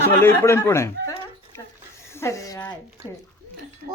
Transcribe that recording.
લેવી પડે ને પડે. અરે હાય.